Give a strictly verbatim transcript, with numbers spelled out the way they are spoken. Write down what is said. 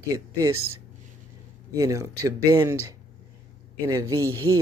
Get this, you know, to bend in a V here.